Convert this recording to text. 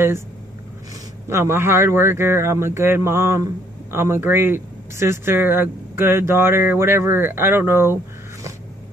I'm a hard worker. I'm a good mom. I'm a great sister, a good daughter, whatever. I don't know.